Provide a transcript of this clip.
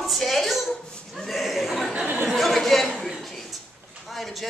Tail? Nay. Come again, good Kate. I am a